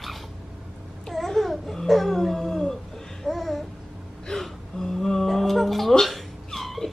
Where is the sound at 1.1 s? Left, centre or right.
Centre.